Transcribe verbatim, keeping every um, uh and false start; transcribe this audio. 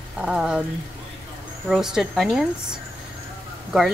Um, roasted onions, garlic.